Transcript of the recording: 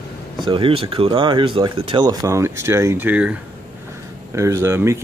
So here's a cool, here's like the telephone exchange here. There's a Mickey.